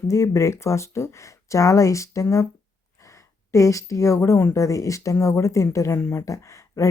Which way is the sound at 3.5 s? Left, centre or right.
Left.